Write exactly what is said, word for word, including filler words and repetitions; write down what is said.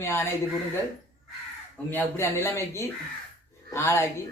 உண்மையான இது கொடுங்கள். உண்மையாக இப்படி அந்த நிலைமைக்கு ஆளாக்கி.